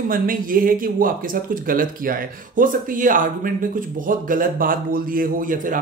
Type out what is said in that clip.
मन में ये है कि वो आपके साथ कुछ गलत किया है। हो सकता है ये आर्गुमेंट में कुछ बहुत गलत बात बोल दिए हो या फिर।